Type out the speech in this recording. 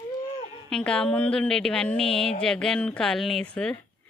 ఇంకా ముందుండేటివన్నీ జగన్ కాలనీస్.